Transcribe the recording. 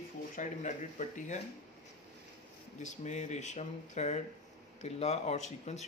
Four side embroidered पट्टी है जिसमें रेशम, थ्रेड, तिल्ला और सीक्वेंस।